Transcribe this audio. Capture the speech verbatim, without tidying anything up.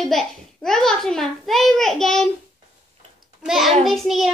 But Roblox is my favorite game. But I'm fixing to get